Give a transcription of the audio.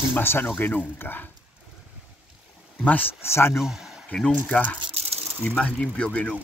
Estoy más sano que nunca. Más sano que nunca y más limpio que nunca.